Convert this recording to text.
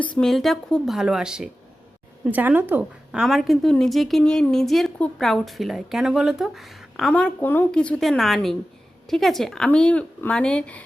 স্মেলটা খুব ভালো আসে। জানো তো, আমার কিন্তু নিজেকে নিয়ে নিজের খুব প্রাউড ফিল হয়। কেন বলো তো? আমার কোনো কিছুতে না নেই, ঠিক আছে? আমি মানে।